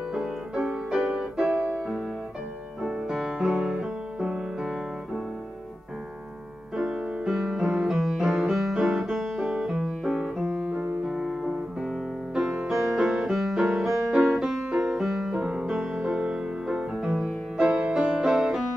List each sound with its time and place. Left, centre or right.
0.1 s music: centre
1.0 s piano: centre
2.8 s music: centre
6.8 s music: centre
12.6 s music: centre
17.6 s music: centre
18.2 s music: centre